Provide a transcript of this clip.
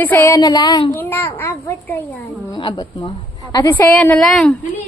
Saya na lang. Ninang, abot ko yan. Abot mo. Ate Saya na lang.